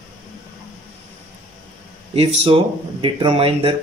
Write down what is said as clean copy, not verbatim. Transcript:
If so, determine their